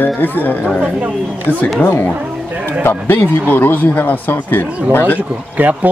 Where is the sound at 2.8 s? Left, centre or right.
Left.